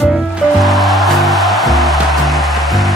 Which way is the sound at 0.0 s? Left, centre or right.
Centre.